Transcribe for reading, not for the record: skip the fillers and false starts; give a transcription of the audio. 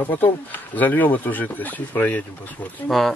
А потом зальем эту жидкость и проедем, посмотрим.